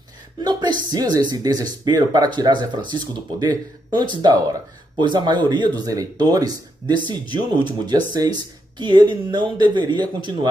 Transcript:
Não precisa esse desespero para tirar Zé Francisco do poder antes da hora, pois a maioria dos eleitores decidiu no último dia 6 que ele não deveria continuar.